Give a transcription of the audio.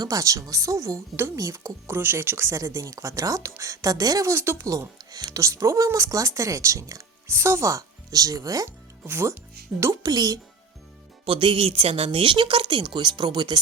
Ми бачимо сову, домівку, кружечок всередині квадрату та дерево з дуплом. Тож спробуємо скласти речення. Сова живе в дуплі. Подивіться на нижню картинку і спробуйте.